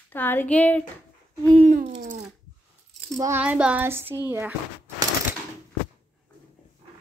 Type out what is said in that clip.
Target? No. Bye bye, see ya.